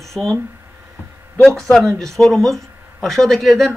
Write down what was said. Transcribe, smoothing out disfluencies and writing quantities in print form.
Son 90. sorumuz, aşağıdakilerden